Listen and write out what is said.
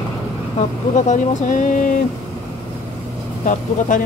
タップが足りません。タップが足り